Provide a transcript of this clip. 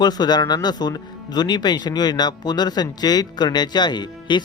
सुधारणा नसून जुनी पेन्शन योजना पुनर्संचयित करण्याची आहे. ही.